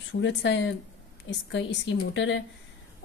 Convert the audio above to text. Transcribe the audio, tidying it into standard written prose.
खूबसूरत सा है, इसकी मोटर है।